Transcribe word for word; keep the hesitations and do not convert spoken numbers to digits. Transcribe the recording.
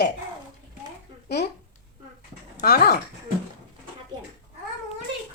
ഉം? ആണോ? ഹാപ്പിയാണ്.